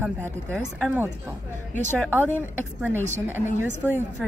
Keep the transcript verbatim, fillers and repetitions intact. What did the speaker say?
Competitors are multiple. We share all the explanation and useful information.